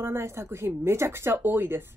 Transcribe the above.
らない作品めちゃくちゃ多いです。